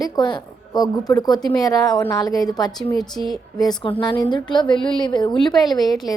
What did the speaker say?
ఒక గుప్పెడు కొత్తిమీర, ఒక 4-5 పచ్చిమిర్చి వేసుకుంటున్నాను. ఇందుట్లో ఉల్లిపాయలు వేయట్లేదు.